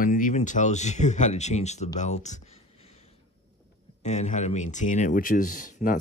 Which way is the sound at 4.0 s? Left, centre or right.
Left.